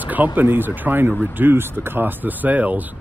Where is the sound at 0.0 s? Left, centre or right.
Right.